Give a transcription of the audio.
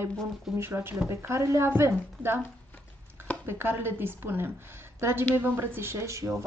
Bun cu mijloacele pe care le avem, da? Pe care le dispunem. Dragii mei, vă îmbrățișez și eu.